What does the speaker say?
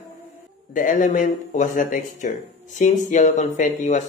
The element was the texture. Since yellow confetti was